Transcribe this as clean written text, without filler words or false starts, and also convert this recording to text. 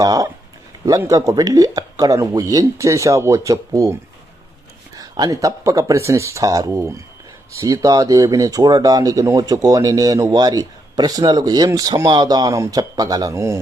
లంకకు వెళ్ళి అక్కడ నువ్వు ఏం చేశావో చెప్పు అని తప్పక ప్రశ్నిస్తారు. సీతాదేవిని చూడడానికి నోచుకొని నేను వారి ప్రశ్నలకు ఏం సమాధానం చెప్పగలను?